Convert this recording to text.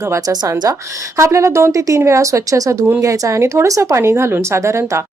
गव्हाचा सांजा हा आपल्याला 2 ते 3 वेळा स्वच्छ असा धुवून घ्यायचा आहे आणि थोडंसं पाणी घालून साधारणतः.